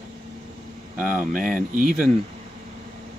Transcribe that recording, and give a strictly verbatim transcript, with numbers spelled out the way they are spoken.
Oh man, even...